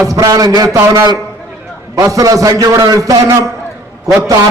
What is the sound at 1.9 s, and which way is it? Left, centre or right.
A man's voice, right.